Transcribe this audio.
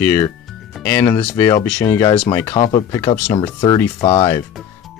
Here, and in this video I'll be showing you guys my comic book pickups number 35.